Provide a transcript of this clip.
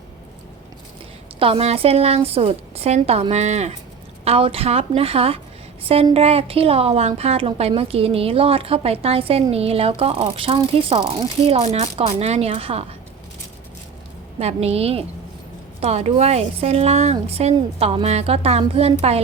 ต่อมาเส้นล่างสุด เส้นต่อมา เอาทับนะคะ เส้นแรกที่เราเอาวางพาดลงไปเมื่อกี้นี้ลอดเข้าไปใต้เส้นนี้ แล้วก็ออกช่องที่ 2 ที่เรานับก่อนหน้านี้ค่ะ แบบนี้ ต่อด้วยเส้นล่างเส้นต่อมาก็ตามเพื่อนไป